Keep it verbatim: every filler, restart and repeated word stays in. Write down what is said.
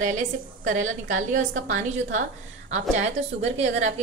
करेले से करेला निकाल लिया, उसका पानी जो था आप चाहे तो शुगर के, अगर आपके।